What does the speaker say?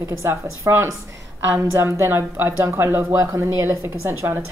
of southwest France, and then I've done quite a lot of work on the Neolithic of central